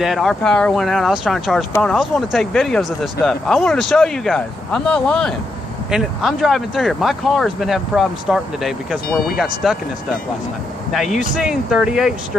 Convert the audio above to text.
Dead. Our power went out. I was trying to charge the phone. I was wanting to take videos of this stuff. I wanted to show you guys. I'm not lying. And I'm driving through here. My car has been having problems starting today because where we got stuck in this stuff last night. Now, you've seen 38th Street.